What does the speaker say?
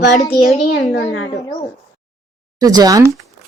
వాడు దేవుని యందున్నాడు. John.